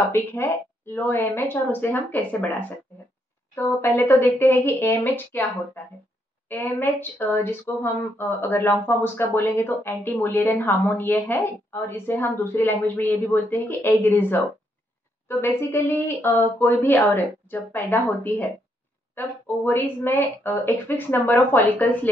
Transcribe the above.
Topic है लो AMH और उसे हम कैसे बढ़ा सकते हैं। तो पहले तो देखते हैं कि एएमएच क्या होता है। एएमएच जिसको हम अगर लॉन्ग फॉर्म उसका बोलेंगे तो anti Mullerian hormone ये है, और इसे हम दूसरी लैंग्वेज में ये भी बोलते हैं कि एग रिजर्व। तो बेसिकली कोई भी औरत जब पैदा होती है तब ओवरीज में एक fix number of follicles.